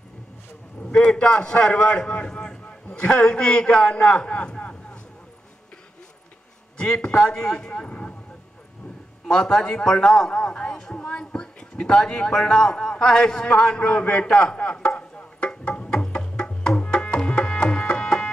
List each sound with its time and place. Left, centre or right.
0.8 s a man's voice: centre
6.8 s a man's voice: centre
9.3 s a man's voice: centre
11.0 s a sound: left
11.9 s a man's voice: centre
14.2 s music: centre